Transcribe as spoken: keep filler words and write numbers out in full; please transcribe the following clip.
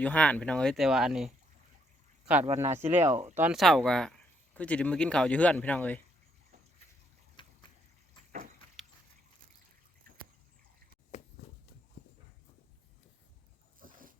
อยู่ห้านพี่น้องเอ้ยแต่ว่าอันนี้ คาดว่าน่าสิแล้วตอนเช้าก็คือสิได้มากินข้าวอยู่เฮือนพี่น้องเอ้ย